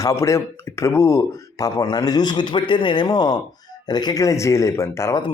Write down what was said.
అప్పుడే ప్రభు పాపం నన్ను చూసి గుర్తుపెట్టారు, నేనేమో రికగ్నైజ్ చేయలేకపోయాను. తర్వాత.